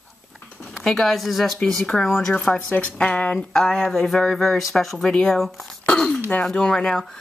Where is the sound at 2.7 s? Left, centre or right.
Left.